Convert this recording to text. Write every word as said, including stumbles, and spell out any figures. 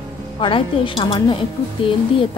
কড়াইতে সামান্য একটু তেল দিয়ে।